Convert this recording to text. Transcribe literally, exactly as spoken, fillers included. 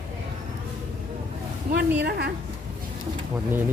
งวดนี้นะคะ วันนี้